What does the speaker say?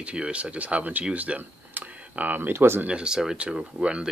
8 years. I just haven't used them. It wasn't necessary to run